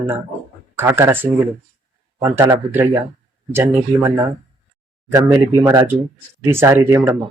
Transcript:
కాకర సింగులు, పంతాల బుద్రయ్య, జన్ని భీమన్న, గమ్మెలి భీమరాజు, దీసారి దేముడమ్మ.